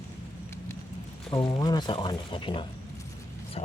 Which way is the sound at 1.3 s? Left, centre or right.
Centre.